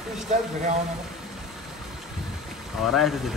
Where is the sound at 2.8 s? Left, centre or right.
Centre.